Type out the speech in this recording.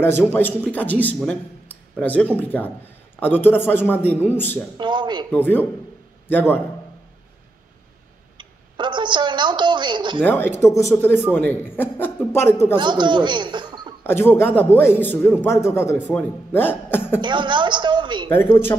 Brasil é um país complicadíssimo, né? O Brasil é complicado. A doutora faz uma denúncia. Não ouvi. Não ouviu? E agora? Professor, não estou ouvindo. Não, é que tocou seu telefone aí. Não para de tocar seu telefone. Não estou ouvindo. Advogada boa é isso, viu? Não para de tocar o telefone, né? Eu não estou ouvindo. Pera que eu vou te chamar.